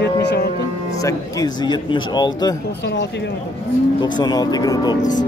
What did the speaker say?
76 876 96 29. 96 29.